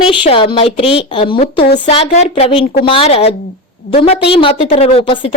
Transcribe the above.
ಮೈತ್ರಿ, ಮುತ್ತು ಸಾಗರ್, ಪ್ರವೀಣ್ ಕುಮಾರ್ ದುಮತಿ ಮತ್ತಿತರರು ಉಪಸ್ಥಿತರಿದ್ದರು.